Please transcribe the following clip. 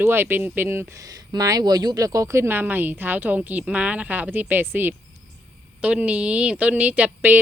ด้วยเป็นไม้หัวยุบแล้วก็ขึ้นมาใหม่เท้าทองกีบม้านะคะเอาไปที่80ต้นนี้จะเป็